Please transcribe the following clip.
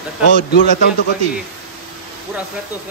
Oh, dua datang untuk coating. Kurang 100.